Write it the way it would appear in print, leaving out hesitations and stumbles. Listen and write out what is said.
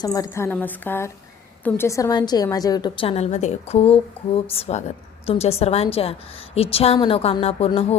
समर्थ नमस्कार. तुमचे सर्वांचे माझ्या यूट्यूब चॅनलमध्ये खूप खूप स्वागत. तुमच्या सर्वांच्या इच्छा मनोकामना पूर्ण हो.